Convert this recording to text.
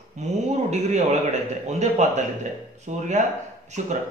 3 ಡಿಗ್ರಿಯ ಒಳಗಡೆ ಇದ್ದರೆ, ಒಂದೇ ಪಾದದಲ್ಲಿದ್ದರೆ ಸೂರ್ಯ ಶುಕ್ರ.